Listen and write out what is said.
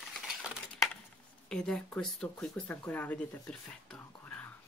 Ed è questo qui, questo ancora, vedete, è perfetto ancora.